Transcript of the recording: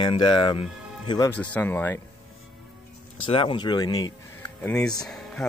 And he loves the sunlight. So that one's really neat. And these, I